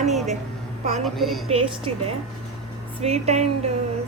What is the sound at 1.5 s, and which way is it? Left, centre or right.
A woman's voice, right.